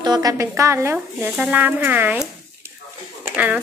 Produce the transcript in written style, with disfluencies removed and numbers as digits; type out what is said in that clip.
ตัวกันเป็นก้อนแล้วเดี๋ยวสลามหาย น้อง